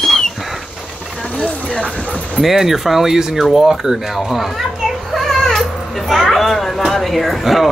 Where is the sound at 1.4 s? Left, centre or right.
Left.